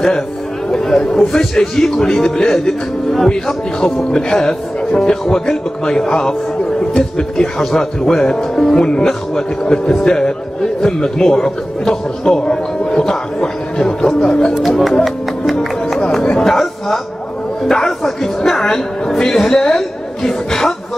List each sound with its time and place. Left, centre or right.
0.7 s speech: centre
14.5 s speech: centre
16.0 s a sound: centre
17.6 s speech: centre